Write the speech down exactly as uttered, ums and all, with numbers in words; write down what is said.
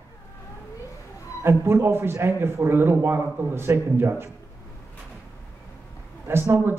And put off his anger for a little while until the second judgment. That's not what